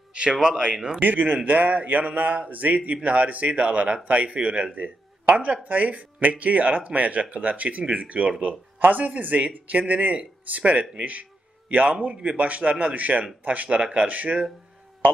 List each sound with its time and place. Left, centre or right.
0.1 s speech: right
1.0 s speech: right
4.7 s a sound: right
5.3 s speech: right
13.7 s speech: right
14.0 s speech: right